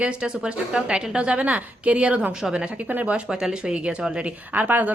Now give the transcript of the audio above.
সুপারস্টারটাও টাইটেলটাও যাবে না, কেরিয়ারও ধ্বংস হবে না। শাকিব খানের বয়স 45 হয়ে গিয়েছে অলরেডি, আর 5-10।